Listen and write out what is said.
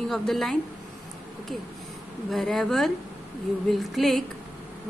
Of the line. Okay, wherever you will click.